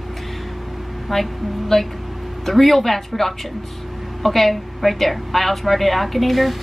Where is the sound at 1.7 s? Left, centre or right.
Centre.